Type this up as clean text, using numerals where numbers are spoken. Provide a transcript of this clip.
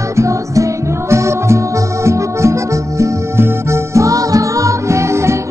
Señor. Todo lo que tengo.